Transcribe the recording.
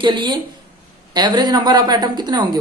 के लिए average number of atom कितने होंगे?